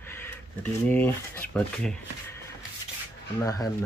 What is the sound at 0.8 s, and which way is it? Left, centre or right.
Speech, centre.